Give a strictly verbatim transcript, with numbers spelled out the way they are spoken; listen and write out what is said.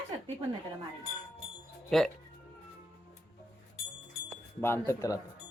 शक्ती पण नाही त्याला मारायला. हे बांधतात त्याला आता.